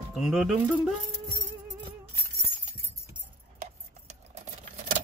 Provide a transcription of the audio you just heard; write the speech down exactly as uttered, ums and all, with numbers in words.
Dung dung dung dung dung.